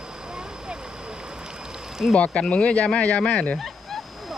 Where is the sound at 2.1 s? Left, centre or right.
Left.